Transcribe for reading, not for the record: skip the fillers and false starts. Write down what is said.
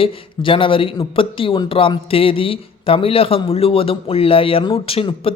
ஜனவரி 31ஆம் தேதி தமிழகம் முழுவதும் உள்ள 230.